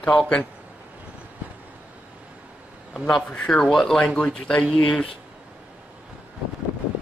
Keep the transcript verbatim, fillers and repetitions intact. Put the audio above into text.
Talking. I'm not for sure what language they use.